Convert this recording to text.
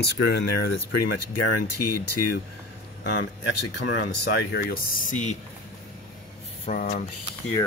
Screw in there that's pretty much guaranteed to actually come around the side here. You'll see from here.